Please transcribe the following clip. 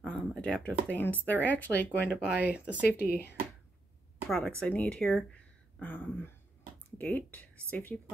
Adaptive things. They're actually going to buy the safety products I need here. Gate, safety.